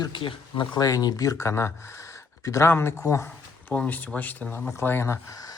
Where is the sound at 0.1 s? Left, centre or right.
Left.